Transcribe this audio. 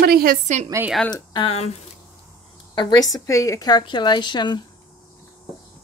Somebody has sent me a recipe, a calculation.